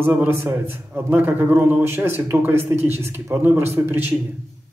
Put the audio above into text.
Бросается. Однако, к огромному счастью, только эстетически, по одной простой причине.